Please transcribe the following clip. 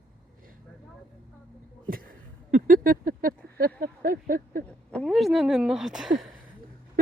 А можна не надо?